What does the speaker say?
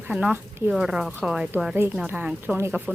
ค่ะเนาะที่รอคอยตัวเลขแนวทางช่วงนี้ก็ฝน